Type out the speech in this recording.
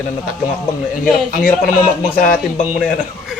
Na ng tatlong hakbang. Ang hirap pa naman makbang sa timbang mo na yan.